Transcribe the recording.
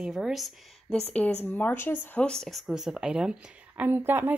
Savers. This is March's host exclusive item. I've got my